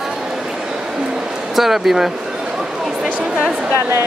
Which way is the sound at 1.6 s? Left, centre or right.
Centre.